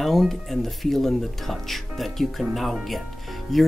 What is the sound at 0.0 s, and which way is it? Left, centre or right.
Speech, centre.